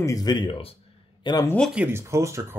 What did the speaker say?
These videos, and I'm looking at these poster cards.